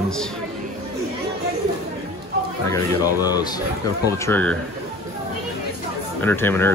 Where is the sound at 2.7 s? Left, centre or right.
Centre.